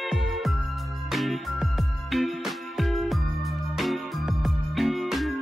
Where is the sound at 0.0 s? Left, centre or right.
Centre.